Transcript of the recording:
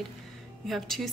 You have two